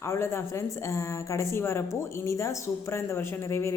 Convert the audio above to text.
அவ்வளோதான் ஃப்ரெண்ட்ஸ், கடைசி வரப்போ இனிதான் சூப்பராக இந்த வருஷம் நிறைவேறி.